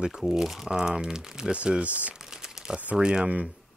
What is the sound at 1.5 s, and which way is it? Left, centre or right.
Speech, right.